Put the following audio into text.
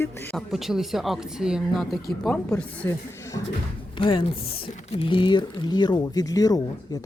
Так, почалися акції на такі памперси. Пенс Ліро, від Ліро, я